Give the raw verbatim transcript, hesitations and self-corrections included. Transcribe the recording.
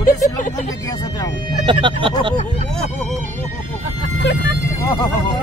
শ্বিলংখন দেখি আছে তেওঁ।